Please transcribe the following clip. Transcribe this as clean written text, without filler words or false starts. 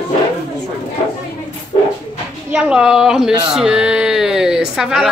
Et alors, monsieur, ça va?